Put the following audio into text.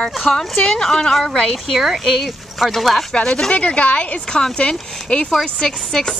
Compton on our right here, or the left rather, the bigger guy is Compton, A4666.